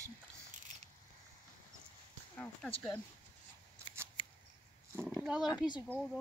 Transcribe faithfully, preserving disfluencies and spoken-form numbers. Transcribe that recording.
Oh, that's good. Got a little piece of gold.